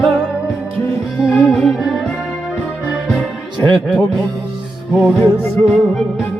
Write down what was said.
기쁨 제토미 속에서.